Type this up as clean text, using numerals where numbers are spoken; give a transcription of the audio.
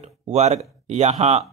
वर्ग यहाँ।